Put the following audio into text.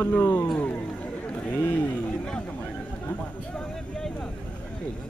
Lo.